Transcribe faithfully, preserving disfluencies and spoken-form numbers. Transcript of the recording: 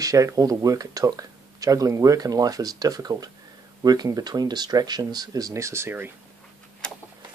All the work it took. Juggling work and life is difficult. Working between distractions is necessary.